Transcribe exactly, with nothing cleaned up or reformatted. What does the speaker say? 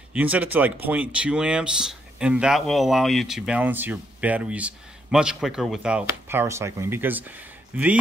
You can set it to like point two amps, and that will allow you to balance your batteries much quicker without power cycling, because these